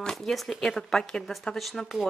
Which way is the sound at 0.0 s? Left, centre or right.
Centre.